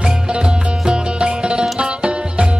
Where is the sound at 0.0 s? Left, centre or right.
Right.